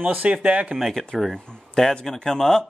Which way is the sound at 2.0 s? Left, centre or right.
Centre.